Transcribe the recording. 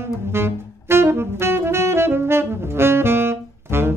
(no speech)